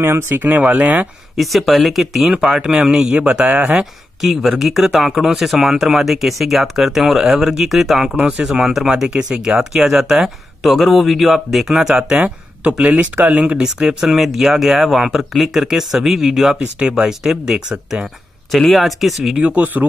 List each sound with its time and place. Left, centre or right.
0.0 s speech: right
0.5 s speech: right
1.3 s speech: centre
2.2 s speech: centre
8.2 s speech: centre
8.5 s speech: centre
12.6 s speech: right; by 16.5 s centre
16.5 s speech: centre
18.5 s speech: centre
19.3 s speech: right